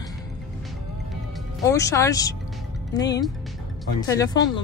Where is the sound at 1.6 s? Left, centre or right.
Centre.